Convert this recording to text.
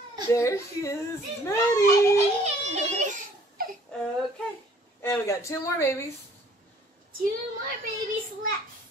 There she is, Maddie. Okay. And we got two more babies. Two more babies left.